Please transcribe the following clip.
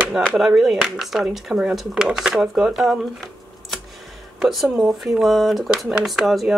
That, but I really am starting to come around to gloss. So I've got some Morphe ones, I've got some Anastasia.